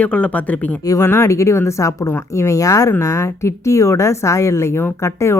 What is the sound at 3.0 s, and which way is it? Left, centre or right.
Speech, left.